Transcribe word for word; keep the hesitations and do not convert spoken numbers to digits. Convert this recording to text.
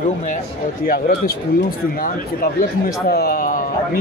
Ότι οι αγρότες πουλούν φθηνά και τα βλέπουμε στα